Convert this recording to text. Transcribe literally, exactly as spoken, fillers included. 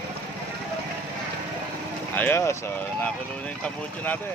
Ayos, so nakulo na yung tambucho natin.